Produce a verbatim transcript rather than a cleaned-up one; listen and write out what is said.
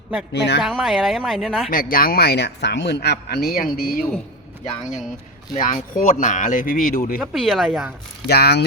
แม็ก นี่นะ แม็กยางใหม่อะไรใหม่เนี่ยนะ แม็กยางใหม่เนี่ยสามหมื่น up อันนี้ยังดีอยู่ ยางยังยางโคตรหนาเลยพี่ๆดูดิ แล้วปีอะไรยาง ยาง